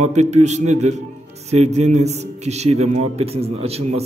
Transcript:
Muhabbet büyüsü nedir? Sevdiğiniz kişiyle muhabbetinizin açılması.